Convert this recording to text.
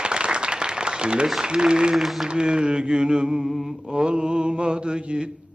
Çilesiz bir günüm olmadı gitti.